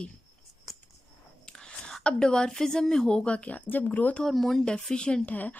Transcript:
अब ड्वार्फिज्म में होगा क्या, जब growth hormone deficient है।